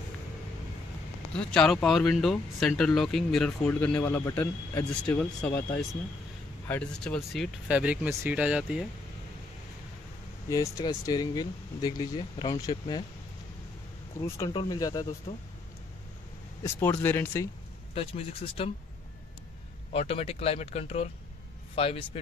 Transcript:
तो चारों power window, centre locking, mirror fold करने वाला बटन, एडजस्टेबल सब आता है इसमें। Height adjustable seat, fabric में सीट आ जाती है। ये इसका स्टीयरिंग व्हील देख लीजिए, राउंड शेप में है। क्रूज कंट्रोल मिल जाता है दोस्तों स्पोर्ट्स वेरिएंट से ही। Touch music system, automatic climate control, 5 speed।